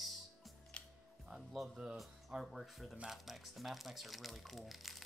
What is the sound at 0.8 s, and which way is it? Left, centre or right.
Music, centre.